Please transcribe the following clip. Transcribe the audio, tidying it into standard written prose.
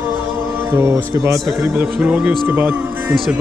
तो उसके बाद तकरीब जब शुरू होगी उसके बाद उनसे।